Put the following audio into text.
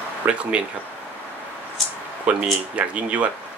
Recommend ครับ ควรมีอย่างยิ่งยวด